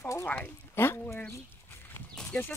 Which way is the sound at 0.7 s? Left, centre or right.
Left.